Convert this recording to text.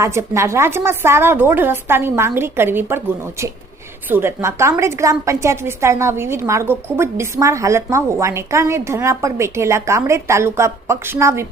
ભાજપના રાજમાં સારા રોડ રસ્તાની માંગણી કરવી પર ગુનો છે. સુરતમાં કામરેજ ગ્રામ પંચાયત વિસ્તારના વિવિધ માર્ગો ખૂબ જ બિસ્માર હાલતમાં હોવાને કારણે ધરણા પર બેઠેલા કામરેજ તાલુકા પક્ષના.